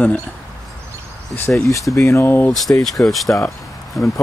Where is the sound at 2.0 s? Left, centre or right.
Left.